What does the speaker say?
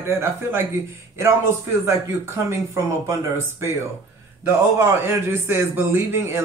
That I feel like it almost feels like you're coming from up under a spell. The overall energy says believing in